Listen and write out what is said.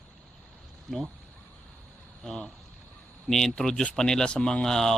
No? Ni-introduce pa nila sa mga